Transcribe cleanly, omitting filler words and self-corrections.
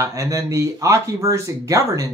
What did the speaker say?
And then the Akiverse governance